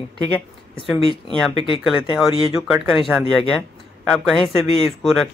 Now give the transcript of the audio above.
ठीक है। इसमें भी यहाँ पे क्लिक कर लेते हैं और ये जो कट का निशान दिया गया है आप कहीं से भी इसको रख।